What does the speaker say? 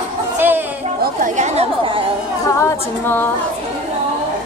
Hey. Oppa Gangnam Style. 하지마.